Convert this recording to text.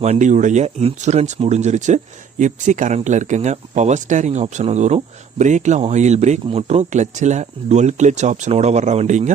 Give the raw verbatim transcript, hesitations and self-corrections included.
வண்டியுடைய இன்சூரன்ஸ் முடிஞ்சிருச்சு. எஃப்சி கரண்ட்டில் இருக்குங்க. Power steering option வந்து வரும். பிரேக்கில் ஆயில் பிரேக் மற்றும் கிளச்சில் டுவல் கிளச் ஆப்ஷனோட வர்ற வண்டிங்க.